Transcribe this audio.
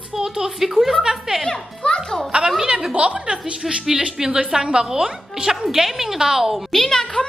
Fotos. Wie cool ist das denn? Hier, Fotos. Aber Mina, wir brauchen das nicht für Spiele spielen. Soll ich sagen, warum? Ich habe einen Gaming-Raum. Mina, komm.